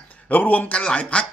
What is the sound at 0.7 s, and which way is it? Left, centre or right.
Speech, left.